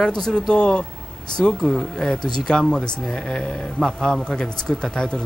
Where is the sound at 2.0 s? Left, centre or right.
Centre.